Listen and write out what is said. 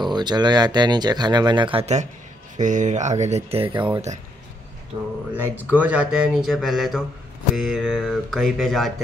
तो चलो जाते हैं नीचे, खाना वाना खाते हैं, फिर आगे देखते हैं क्या होता है। तो let's go, जाते हैं नीचे पहले तो, फिर कहीं पे जाते।